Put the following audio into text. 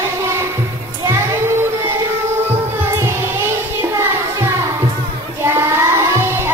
रंग रूप वेश भाषा।